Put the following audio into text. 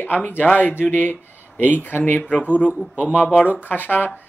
আমি যাই জুড়ে। এইখানে প্রভুর উপমা বড় খাসা।